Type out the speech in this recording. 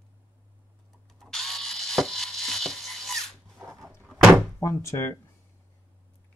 1, 2.